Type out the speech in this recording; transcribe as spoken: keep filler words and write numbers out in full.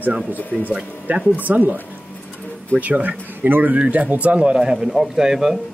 Examples of things like dappled sunlight, which I, in order to do dappled sunlight, I have an octaver.